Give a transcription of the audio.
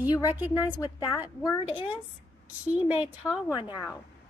Do you recognize what that word is? Kimetawanaw.